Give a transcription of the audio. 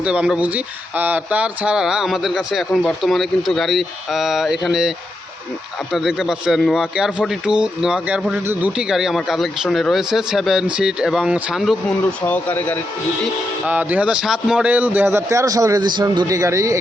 আমরা বুঝি। আর তার ছাড়া আমাদের কাছে এখন বর্তমানে কিন্তু গাড়ি এখানে আপনারা দেখতে পাচ্ছেন নোয়া কেয়ার 42, নোয়া কেয়ার 42 দুটি গাড়ি আমার কালেকশনে রয়েছে, 7 সিট এবং সানরুফ মুনরুফ সহকারে গাড়ি দুটি, 2007 মডেল, 2013 সালের রেজিস্ট্রেশন দুটি গাড়ি।